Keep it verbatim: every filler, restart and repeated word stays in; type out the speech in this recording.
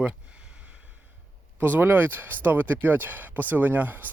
Позволяють ставити п'ять посилення.